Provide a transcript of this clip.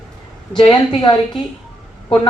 జయంతి గారికి, పొన్న.